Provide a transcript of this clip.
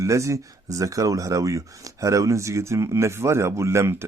Lezi zekerul Heravi. Heravi'nin zikrettiği nefi var ya, bu lem.